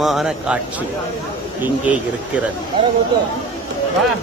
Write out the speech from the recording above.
காட்சி இங்கே இருக்கிறது.